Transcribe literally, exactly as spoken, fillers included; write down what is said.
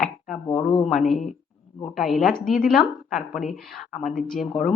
একটা বড় মানে গোটা এলাচ দিয়ে দিলাম। তারপরে আমাদের যে গরম।